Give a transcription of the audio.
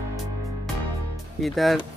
इधर।